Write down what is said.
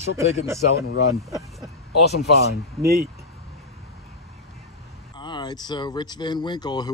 She'll take it and sell it and run. Awesome find. Neat. All right, so Rich Van Winkle, who